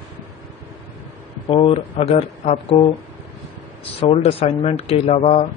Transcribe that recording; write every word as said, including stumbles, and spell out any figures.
और अगर आपको सोल्ड असाइनमेंट के अलावा।